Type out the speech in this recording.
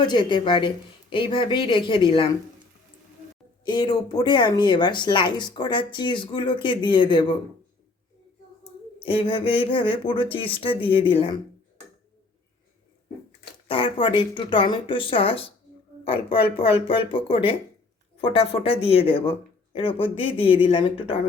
যেতে পারে। এইভাবেই রেখে দিলাম। এর ওপরে আমি এবার স্লাইস করা চিজগুলোকে দিয়ে দেব। এইভাবে এইভাবে পুরো চিজটা দিয়ে দিলাম। তারপরে একটু টমেটো সস অল্প অল্প অল্প অল্প করে ফোঁটা ফোঁটা দিয়ে দেব। এর ওপর দিয়ে দিয়ে দিলাম একটু টমেটো।